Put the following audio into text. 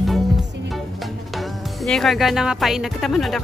Hindi karga na nga pain na kita man.